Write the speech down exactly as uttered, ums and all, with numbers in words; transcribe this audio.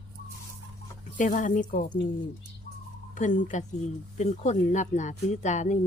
แต่ว่าแม่กอบนี่ เพิ่นก็สิเป็นคนนับหน้าถือตาใน